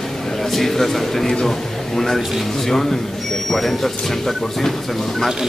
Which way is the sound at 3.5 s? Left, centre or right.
Centre.